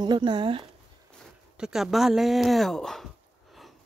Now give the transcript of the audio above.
แล้วนะ จะกลับบ้านแล้ว